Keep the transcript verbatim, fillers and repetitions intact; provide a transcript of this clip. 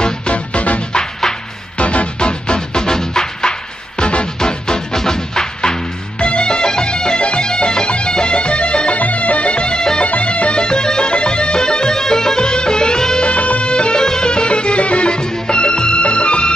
(no speech)